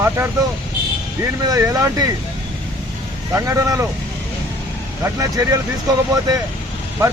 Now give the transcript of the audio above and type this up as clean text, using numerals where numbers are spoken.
మాట్లాడుతూ దీని మీద ఎలాంటి సంఘటనలు కఠిన చర్యలు తీసుకోకపోతే మరి.